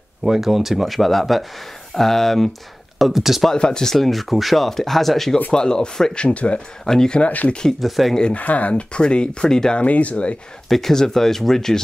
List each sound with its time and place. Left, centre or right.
0.2 s speech: centre
3.0 s speech: centre
3.5 s speech: centre
3.9 s speech: centre
5.5 s speech: centre
6.2 s speech: left
7.8 s speech: centre
8.3 s speech: left; by 9.8 s centre
9.8 s speech: left
10.7 s speech: centre